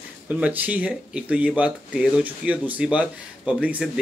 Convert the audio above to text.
Film अच्छी है, एक तो ये बात क्लियर हो चुकी है, दूसरी बात पब्लिक से।